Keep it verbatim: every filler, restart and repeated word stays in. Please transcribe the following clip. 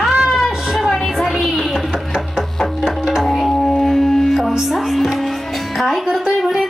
आकाशवाणी झाली. अरे, कंसा, काय करतोय म्हणे?